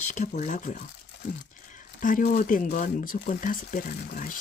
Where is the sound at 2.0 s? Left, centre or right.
Left.